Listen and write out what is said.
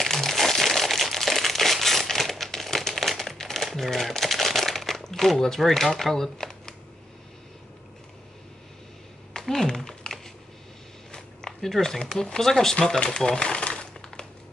Alright. Oh, that's very dark colored. Interesting. Feels like I've smelt that before.